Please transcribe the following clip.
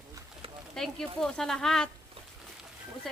Thank you po sa lahat. Po sa